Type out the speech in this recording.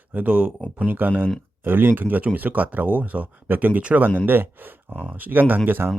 그래도 보니까는 열리는 경기가 좀 있을 것 같더라고. 그래서 몇 경기 추려봤는데 시간 관계상.